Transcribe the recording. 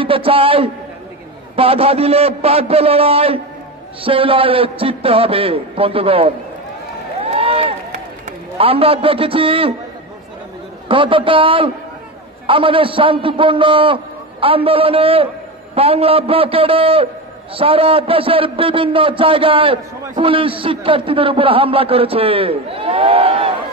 দিতে চাই, বাধা দিলে বাধ্য লড়াই, সেই লড়াইয়ে জিততে হবে। বন্ধুগণ, আমরা দেখেছি গতকাল আমাদের শান্তিপূর্ণ আন্দোলনে বাংলা ব্লকেডে সারা দেশের বিভিন্ন জায়গায় পুলিশ শিক্ষার্থীদের উপর হামলা করেছে।